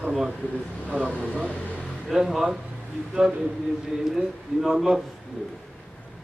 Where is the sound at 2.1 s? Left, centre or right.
Centre.